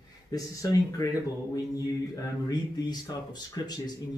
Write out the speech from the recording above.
This is so incredible when you read these type of scriptures in